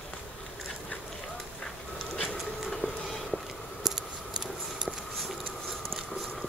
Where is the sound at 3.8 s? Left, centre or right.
Centre.